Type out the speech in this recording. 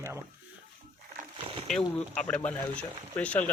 આમાં એવું આપણે બનાવ્યું છે સ્પેશિયલ.